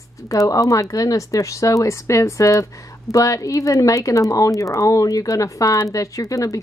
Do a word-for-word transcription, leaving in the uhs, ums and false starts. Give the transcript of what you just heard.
Go, oh my goodness, they're so expensive. But even making them on your own, you're gonna find that you're gonna be